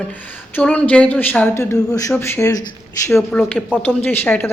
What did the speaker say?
চলুন, যেহেতু শারদীয় দুর্গোৎসব, সে উপলক্ষে প্রথম যে শাড়িটা।